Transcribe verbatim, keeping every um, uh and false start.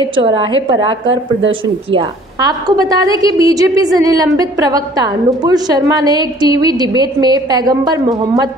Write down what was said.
चौराहे पर आकर प्रदर्शन किया। आपको बता दें कि बीजेपी से निलंबित प्रवक्ता नुपुर शर्मा ने एक टीवी डिबेट में पैगंबर मोहम्मद।